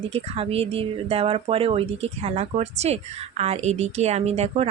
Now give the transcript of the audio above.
এদিকে খাইয়ে দিয়ে দেওয়ার পরে ওইদিকে খেলা করছে, আর এদিকে আমি দেখো।